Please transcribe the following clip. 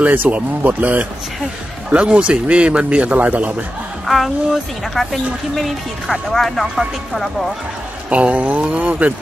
เลยสวมบทเลย ใช่ แล้วงูสิงนี่มันมีอันตรายต่อเราไหม งูสิงนะคะ เป็นงูที่ไม่มีพิษค่ะ แต่ว่าน้องเขาติดพรบค่ะ อ๋อเป็น